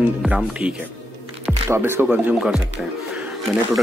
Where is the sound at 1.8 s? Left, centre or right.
Right.